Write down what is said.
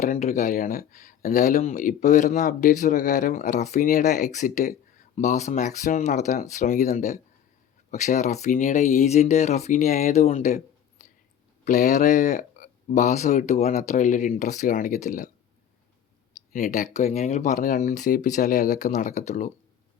ഒരു കാര്യമാണ്. എന്തായാലും ഇപ്പോൾ വരുന്ന അപ്ഡേറ്റ്സ് പ്രകാരം റഫീനിയയുടെ exit Barca maximum നടത്താൻ ശ്രമിക്കുന്നുണ്ട്. പക്ഷേ റഫീനിയയുടെ ഏജൻറ്റ് റഫീനിയ ആയതുകൊണ്ട് പ്ലെയറെ ബാസ വിട്ടു പോകാൻ അത്ര വലിയൊരു ഇൻട്രസ്റ്റ് കാണിക്കത്തില്ല. ഇനി ഡെക്കോ എങ്ങനെയെങ്കിലും പറഞ്ഞ് കൺവിൻസ് ചെയ്യിപ്പിച്ചാലേ അതൊക്കെ നടക്കത്തുള്ളൂ.